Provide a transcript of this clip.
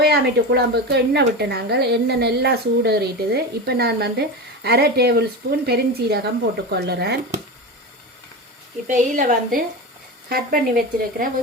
Soya மீட்டு குழம்புக்கு எண்ணெய் விட்டு நாங்கள் எண்ணெய் நல்லா சூடேறிட்டுது. இப்போ நான் வந்து அரை டேபிள் ஸ்பூன் பெருஞ்சீரகம் போட்டுக்கொள்ளுறேன். இப்போ இதில் வந்து கட் பண்ணி வச்சிருக்கிற.